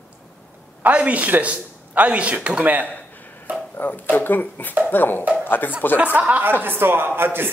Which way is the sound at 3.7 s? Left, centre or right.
Left.